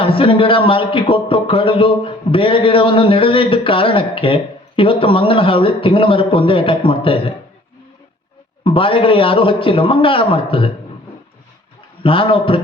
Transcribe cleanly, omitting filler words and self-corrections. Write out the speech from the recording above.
ಹಸಿರಿನ ಗಿಡ ಮಾಲ್ಕಿ ಕೊಟ್ಟು ಕಡಿದು ಬೇರೆ ಗಿಡವನ್ನು ನೆಡದೇ ಇದ್ದ ಕಾರಣಕ್ಕೆ ಇವತ್ತು ಮಂಗನ ಹಾವಳಿ ತೆಂಗಿನ ಮರಕ್ಕೆ ಒಂದೇ ಅಟ್ಯಾಕ್ ಮಾಡ್ತಾ ಇದೆ. ಬಾಳೆಗಳು ಯಾರೂ ಹಚ್ಚಿಲ್ಲ, ಮಂಗ ಹಾಳು ಮಾಡ್ತದೆ. ನಾನು.